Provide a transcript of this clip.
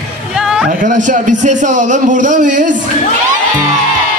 Arkadaşlar bir ses alalım. Burada mıyız?